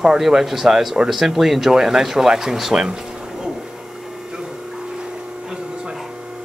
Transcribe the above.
Cardio exercise or to simply enjoy a nice relaxing swim.